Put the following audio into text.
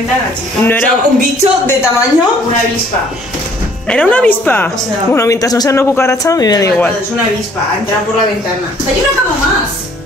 No era O sea, un bicho de tamaño. Una avispa. ¿Era una avispa? O sea, bueno, mientras no sea una cucaracha, a mí me da igual. Es una avispa, ha entrado por la ventana. Hay una cama más.